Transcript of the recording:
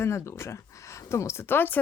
Не дуже. Тому ситуація.